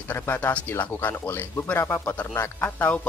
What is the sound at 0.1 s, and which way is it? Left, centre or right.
Speech, left.